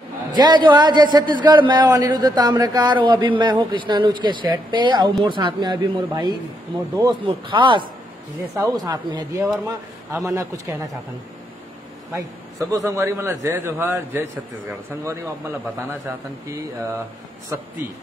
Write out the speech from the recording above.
जय जोहार, जय छत्तीसगढ़। मैं हूं अनिरुद्ध ताम्रकार और अभी मैं हूं कृष्णा अनुज के सेट पे और मोर साथ में अभी मोर भाई, मोर दोस्त, मोर खास नीलेश साहू, साथ में है दिया वर्मा। हमन कुछ कहना चाहता हूँ भाई। सबो संगवारी मन ला जय जोहार, जय छत्तीसगढ़। संगवारी, आप मन ला बताना चाहतन कि शक्ति।